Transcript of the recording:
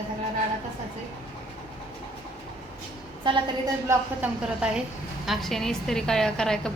सगळा राडा तसाच आहे. चला तर इथं ब्लॉग खतम करत आहे. अक्षयने इस्त्री काय कराय.